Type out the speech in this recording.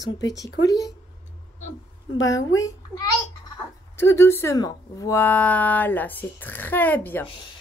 Son petit collier. Bah oui. Tout doucement. Voilà, c'est très bien.